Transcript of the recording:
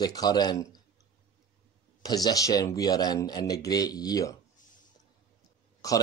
The current position we are in, in the great year.